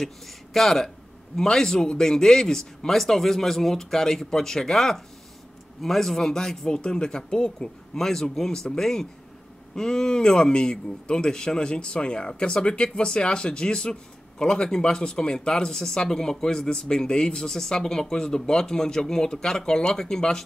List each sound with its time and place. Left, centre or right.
0.0 s a man's voice: centre